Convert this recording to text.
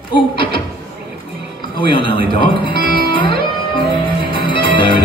Oh. Are we on Alley Dog? There it